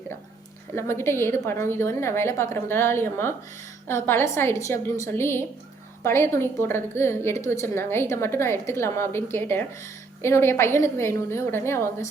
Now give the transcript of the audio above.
நம்மக்கிட்ட ஏது பணம்? இது வந்து நான் வேலை பார்க்குற முதலாளி அம்மா பழசாயிடுச்சு அப்படின்னு சொல்லி பழைய துணி போடுறதுக்கு எடுத்து வச்சுருந்தாங்க. இதை மட்டும் நான் எடுத்துக்கலாமா அப்படின்னு கேட்டேன். என்னுடைய பையனுக்கு வேணும்னு. உடனே அவங்க.